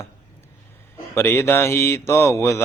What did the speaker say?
Paresaṃ hi so